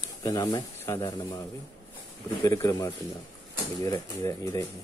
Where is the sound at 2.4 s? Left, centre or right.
Centre.